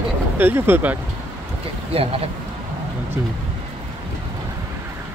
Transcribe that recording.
Yeah, you can put it back. Okay. Yeah. Okay. One, two.